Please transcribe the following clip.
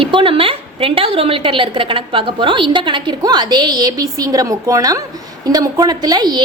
இப்போ நம்ம ரெண்டாவது ரோமன் லெட்டரில் இருக்கிற கணக்கு பார்க்க போகிறோம். இந்த கணக்கிற்கும் அதே ஏபிசிங்கிற முக்கோணம். இந்த முக்கோணத்தில்.